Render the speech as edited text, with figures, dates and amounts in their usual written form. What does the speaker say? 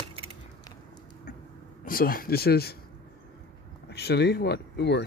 So this is actually what we work.